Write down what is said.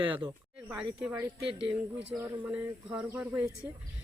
যাদব। বাড়িতে বাড়িতে ডেঙ্গু জ্বর মানে ঘর ঘর হয়েছে।